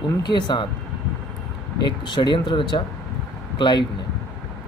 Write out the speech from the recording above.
उनके साथ एक षड्यंत्र रचा क्लाइव ने।